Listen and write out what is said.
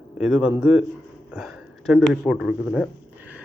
இது வந்து ரெண்டு ரிப்போர்ட் இருக்குதுல.